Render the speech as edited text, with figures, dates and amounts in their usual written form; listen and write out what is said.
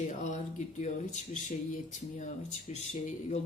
Ağır gidiyor, hiçbir şey yetmiyor, hiçbir şey yol.